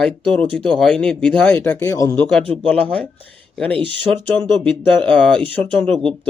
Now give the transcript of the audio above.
সাহিত্য রচিত হয়নি বিধায় এটাকে অন্ধকার যুগ বলা হয়। এখানে ঈশ্বরচন্দ্র গুপ্ত।